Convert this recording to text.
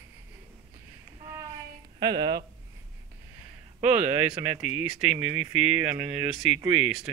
Hi. Hello. Well, guys, I'm at the East State Movie Theater. I'm going to go see Grease, the